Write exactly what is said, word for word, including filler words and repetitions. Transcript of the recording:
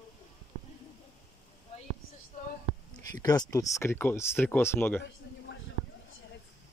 Боимся, что Фига тут стрекоз много. Точно не можем отвечать.